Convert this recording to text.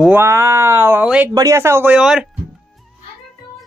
वाह, एक बढ़िया सा हो कोई और।